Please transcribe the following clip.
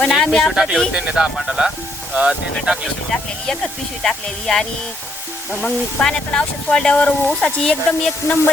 पण आम्ही आपलं पिशवी टाकली होती त्यांनी 10 पांडाला, त्यांनी टाकली होती. पिशवी टाकलेली, एकच पिशवी टाकलेली आणि मग पाण्यातून औषध सोडल्यावर ऊसाची एकदम एक नंबर.